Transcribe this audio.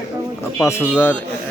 5000।